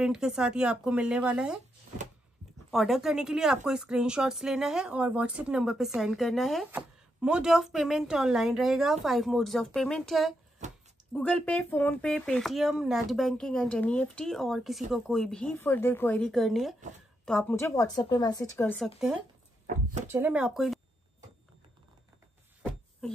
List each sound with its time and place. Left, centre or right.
0.0 s a woman's voice: centre
2.7 s a woman's voice: centre
19.6 s speech: right
20.1 s a woman's voice: centre